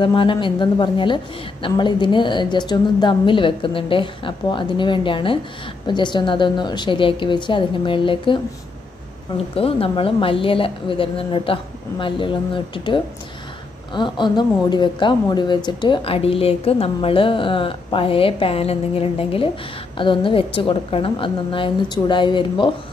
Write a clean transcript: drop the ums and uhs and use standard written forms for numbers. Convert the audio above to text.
ശതമാനം എന്തെന്ന് പറഞ്ഞാൽ നമ്മളിതിന് ജസ്റ്റ് ഒന്ന് ദമ്മിൽ വെക്കുന്നുണ്ട്. അപ്പോൾ അതിന് വേണ്ടിയാണ്. അപ്പോൾ ജസ്റ്റ് ഒന്ന് അതൊന്ന് ശരിയാക്കി വെച്ച് അതിന്റെ മുകളിലേക്ക് നമുക്ക് നമ്മൾ മല്ലിയില വിതരുന്നുണ്ട് കേട്ടോ. മല്ലിയില ഒന്ന് ഇട്ടിട്ട് ഒന്ന് മൂടി വെക്കാം. മൂടി വെച്ചിട്ട് അടിയിലേക്ക് നമ്മൾ പഴയ പാൻ എന്തെങ്കിലും ഉണ്ടെങ്കിൽ അതൊന്ന് വെച്ച് കൊടുക്കണം. അത് നന്നായി ഒന്ന് ചൂടായി വരുമ്പോൾ.